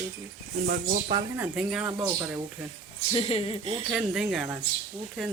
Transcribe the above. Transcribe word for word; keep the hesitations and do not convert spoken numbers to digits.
ગોપાલ હે ને ધીંગાણા બહુ કરે, ઉઠે ઉઠે ને ધીંગાણા ઉઠે.